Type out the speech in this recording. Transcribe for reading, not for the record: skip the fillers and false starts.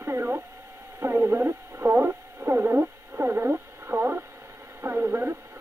0 5 4 7 7 4 5.